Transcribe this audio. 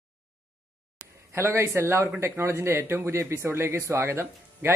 Hello guys, എല്ലാവർക്കും ടെക്നോളജിന്റെ ഏറ്റവും പുതിയ എപ്പിസോഡിലേക്ക് സ്വാഗതം.